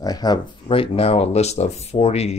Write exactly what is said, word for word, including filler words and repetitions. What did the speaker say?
I have right now a list of forty.